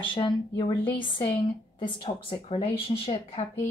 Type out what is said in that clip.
You're releasing this toxic relationship, Cappy.